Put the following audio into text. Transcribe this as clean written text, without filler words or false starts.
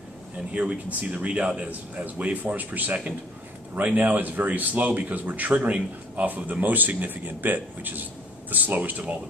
And here we can see the readout as waveforms per second. Right now it's very slow because we're triggering off of the most significant bit, which is the slowest of all the